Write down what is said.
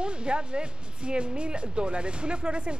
Ya de $100,000. Julio Flores.